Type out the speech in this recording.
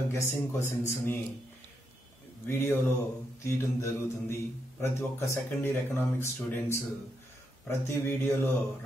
Guessing క్వశ్చన్స్ని వీడియోలో తీయటం జరుగుతుంది. ప్రతి ఒక్క second year economics students ప్రతి వీడియోలో.